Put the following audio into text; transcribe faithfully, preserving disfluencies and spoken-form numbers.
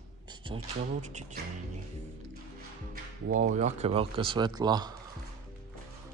To odtiaľ určite není. Wow, jaké veľké svetla.